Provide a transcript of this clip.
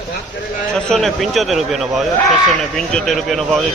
675 રૂપિયાનો ભાવ છે. 675 રૂપિયાનો ભાવ છે.